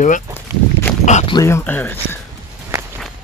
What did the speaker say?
Ben atlayayım. Evet.